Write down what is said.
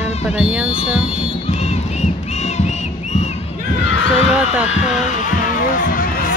Para Alianza. Se lo atajó Sánchez.